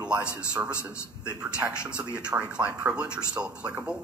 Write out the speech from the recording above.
Utilize his services. The protections of the attorney-client privilege are still applicable.